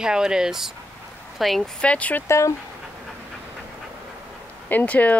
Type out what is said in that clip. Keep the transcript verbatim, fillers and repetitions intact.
How it is playing fetch with them until.